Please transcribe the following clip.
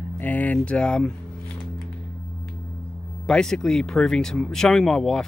And basically showing my wife